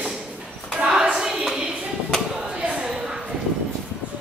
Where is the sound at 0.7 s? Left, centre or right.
Centre.